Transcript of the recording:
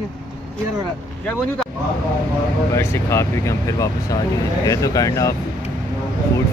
बाहर से खा पी के हम फिर वापस आ गए हैं। है तो kind of food.